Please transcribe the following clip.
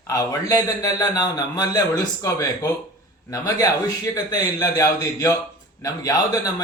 ಆ ಒಳ್ಳೆಯದನ್ನೆಲ್ಲ ನಾವು ನಮ್ಮಲ್ಲೇ ಉಳಿಸ್ಕೋಬೇಕು. ನಮಗೆ ಅವಶ್ಯಕತೆ ಇಲ್ಲದ ಯಾವ್ದಿದೆಯೋ, ನಮ್ಗೆ ಯಾವುದು ನಮ್ಮ.